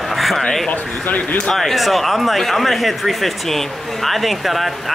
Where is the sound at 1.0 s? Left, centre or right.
Left.